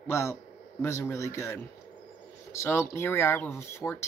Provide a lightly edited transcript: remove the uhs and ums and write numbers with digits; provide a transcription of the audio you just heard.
Well, it wasn't really good. So here we are with a